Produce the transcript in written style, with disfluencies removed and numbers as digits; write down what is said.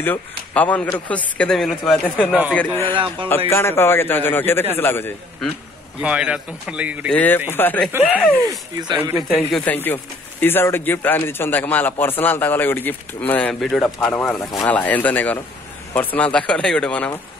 ଭାବନ ଗୋଟେ ଖୁସି କେତେ ମିଲୁଥିବା ଏତେ ଦିନ ଆସିକରି। ଆଉ କାଣା କହବାକେ ଚାହୁଁଛନ୍, କେତେ ଖୁସି ଲାଗୁଛେ? ହଁ, ଏଇଟା ତୁମର ଲାଗି ଗୋଟେ। ଏ ପାରେ। Thank you, thank you, thank you. E sir ଗୋଟେ ଗିଫ୍ଟ ଆନି ଦେଇଛନ୍, ଦେଖମା ହେଲା, ପର୍ସନାଲ ତାଙ୍କର ଲାଗି ଗୋଟେ ଗିଫ୍ଟ, ମାନେ ଭିଡିଓଟା ଫାଡ଼ମା ଦେଖମା ହେଲା, ଏନ୍ତା ନାଇଁ କର, ପର୍ସନାଲ ତାଙ୍କର ଲାଗି ଗୋଟେ ବନାମା।